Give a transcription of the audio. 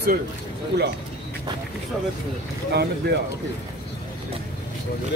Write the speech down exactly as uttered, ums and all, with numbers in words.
Oula. Je suis avec vous. Ah, mais ok.